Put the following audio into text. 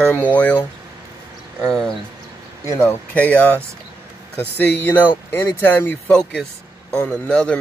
Turmoil, you know, chaos. Because see, you know, anytime you focus on another